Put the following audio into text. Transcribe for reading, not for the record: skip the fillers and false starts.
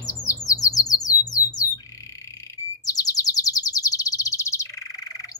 (no speech)